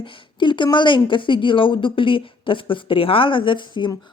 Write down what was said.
Тільки маленька сиділа у дуплі та спостерігала за всім.